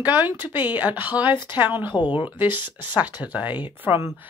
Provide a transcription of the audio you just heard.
I'm going to be at Hythe Town Hall this Saturday from